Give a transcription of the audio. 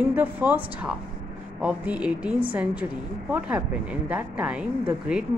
In the first half of the 18th century, what happened? In that time, the great